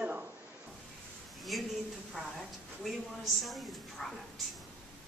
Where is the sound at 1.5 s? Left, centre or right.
Centre.